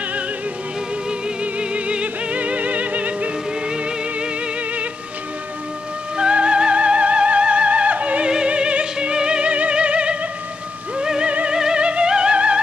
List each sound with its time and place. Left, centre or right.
1.6 s music: right
3.6 s music: right
6.3 s music: right
8.5 s music: right
9.5 s music: right
11.5 s music: right
11.8 s music: right